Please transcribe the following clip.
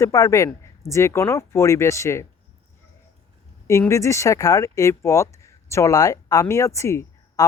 পারবেন যে কোনো পরিবেশে। ইংরেজি শেখার এই পথ চলায় আমি আছি।